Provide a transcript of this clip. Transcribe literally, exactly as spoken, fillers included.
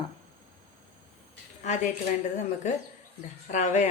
ആദ്യമായിട്ട് വേണ്ടത് നമുക്ക് റവയാണ്.